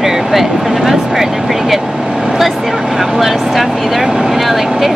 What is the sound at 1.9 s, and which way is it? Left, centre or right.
Vehicle, right.